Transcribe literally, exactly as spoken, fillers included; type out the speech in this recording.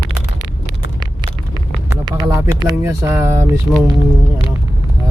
Napakalapit lang niya sa mismong ano.